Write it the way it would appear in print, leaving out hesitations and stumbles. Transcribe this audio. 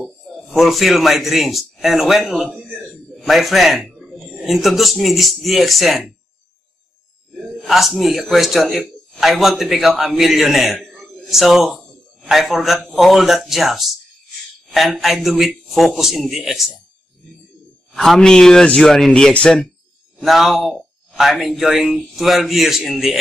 Fulfill my dreams. And when my friend introduced me this DXN, asked me a question if I want to become a millionaire. So I forgot all that jobs and I do it focus in DXN. How many years you are in DXN? Now I'm enjoying 12 years in